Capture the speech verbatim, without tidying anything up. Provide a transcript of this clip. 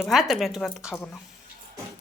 ভাত, আমি এত ভাত খাবো না।